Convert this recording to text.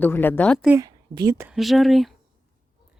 Доглядати від жари.